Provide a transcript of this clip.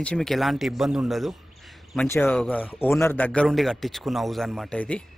నుంచి మీకు ఎలాంటి ఇబ్బంది ఉండదు. మంచిగా ఒక ఓనర్ దగ్గరుండి కట్టించుకున్న హౌస్ అనమాట ఇది.